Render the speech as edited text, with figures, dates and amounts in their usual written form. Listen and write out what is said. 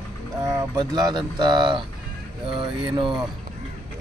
ಬದಲಾದಂಥ ಏನು.